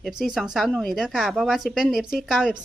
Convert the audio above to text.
FC ของสาวหนุ่ยเด้อค่ะ บ่ว่าสิเป็น FC เก่า FC